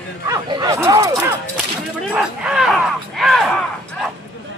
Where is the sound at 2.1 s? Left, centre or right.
Centre.